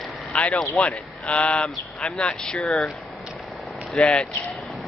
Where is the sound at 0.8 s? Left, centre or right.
Left; by 2.7 s centre.